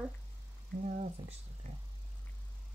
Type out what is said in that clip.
Yeah, I think she's okay.